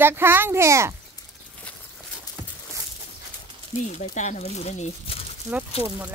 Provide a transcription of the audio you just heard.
จักทางแท้ นี่ใบตาลน่ะมันอยู่ในนี้ รถขุ่นหมด